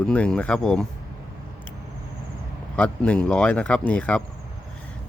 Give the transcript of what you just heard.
01 นะครับผม พัด100นะครับนี่ครับ